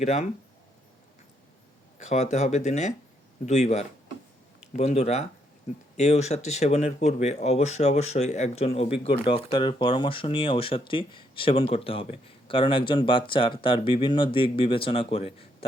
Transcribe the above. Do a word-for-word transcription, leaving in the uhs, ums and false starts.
গ্রাম খাওয়াতে হবে দিনে দুইবার। বন্ধুরা, এই ঔষধটি সেবনের পূর্বে অবশ্যই অবশ্যই একজন অভিজ্ঞ ডক্টরের পরামর্শ নিয়ে ঔষধটি সেবন করতে হবে, কারণ একজন বাচ্চার তার বিভিন্ন দিক বিবেচনা করে।